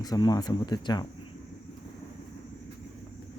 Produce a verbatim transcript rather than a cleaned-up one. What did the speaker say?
สัมมาสัมพุทธเจ้า